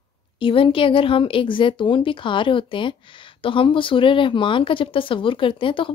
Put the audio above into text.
Even कि अगर हम एक ज़ैतून भी खा रहे होते हैं तो हम वो सूरह रहमान का जब तसव्वुर करते हैं तो।